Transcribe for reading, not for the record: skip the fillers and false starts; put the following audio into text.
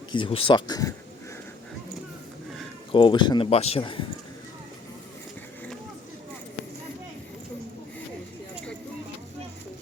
Якийсь гусак. Кого ви ще не бачили.